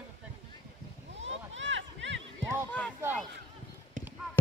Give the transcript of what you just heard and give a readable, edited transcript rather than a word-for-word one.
О, побежал.